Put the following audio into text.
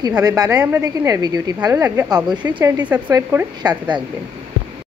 কিভাবে বানায় আমরা দেখে নিই। আর ভিডিওটি ভালো লাগলে অবশ্যই চ্যানেলটি সাবস্ক্রাইব করে সাথে থাকবেন।